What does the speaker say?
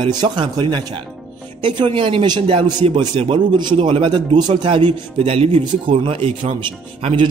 برای ساخت همکاری نکرده. اکران انیمیشن در روسیه با استقبال روبرو شده و حالا بعد از 2 سال تعویق به دلیل ویروس کرونا اکران می‌شه. همینجا.